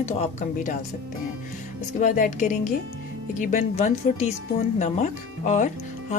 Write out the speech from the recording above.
तो आप कम भी डाल सकते हैं। उसके बाद ऐड करेंगे तकरीबन 1/4 टीस्पून नमक और